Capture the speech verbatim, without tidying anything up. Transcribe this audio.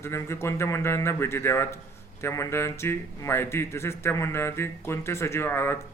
तर नेमके कोणत्या मंडळांना भेटी द्याव्यात, त्या मंडळांची माहिती, तसेच त्या मंडळातील कोणते सजीव.